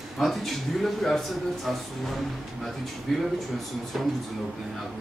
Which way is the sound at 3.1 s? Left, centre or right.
Centre.